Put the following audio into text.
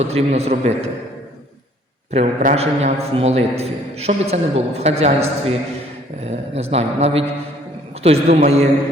Потрібно зробити. Преображення в молитві. Що би це не було, в хазяйстві, не знаю, навіть хтось думає,